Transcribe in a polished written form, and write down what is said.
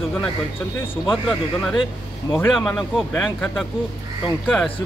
ଯୋଜନା କରିଛନ୍ତି। ସୁଭଦ୍ରା ଯୋଜନାରେ ମହିଳାମାନଙ୍କ ବ୍ୟାଙ୍କ ଖାତାକୁ ଟଙ୍କା ଆସିବ।